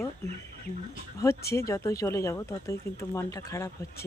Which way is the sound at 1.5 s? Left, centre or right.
Centre.